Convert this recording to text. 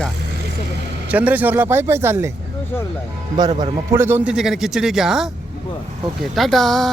चंद्रेश्वरला पायी पायी चालले? बरं बरं, मग पुढे दोन तीन ठिकाणी खिचडी घ्या. हां, ओके, टाटा.